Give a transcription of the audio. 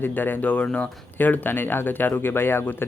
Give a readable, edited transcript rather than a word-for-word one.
ಎಂದು ಅವನು ಹೇಳುತ್ತಾನೆ. ಆಗ ಚಾರುಗೆ ಭಯ ಆಗುತ್ತದೆ.